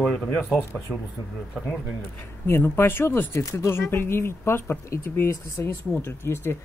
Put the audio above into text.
Говорю, там, я остался по оседлости, например. Так можно или нет? Не, ну по оседлости ты должен предъявить паспорт, и тебе, если они смотрят, если